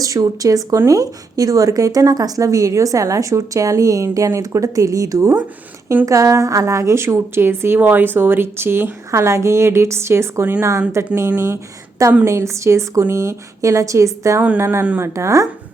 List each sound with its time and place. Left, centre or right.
0.0 s a woman's voice: right